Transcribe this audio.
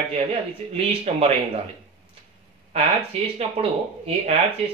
చేయాలి, అది least number అయి ఉండాలి. యాడ్ చేసినప్పుడు ఈ యాడ్ చేసిన